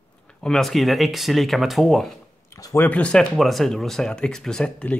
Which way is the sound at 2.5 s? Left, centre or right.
Left.